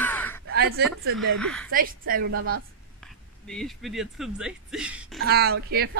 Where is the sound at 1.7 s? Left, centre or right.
Right.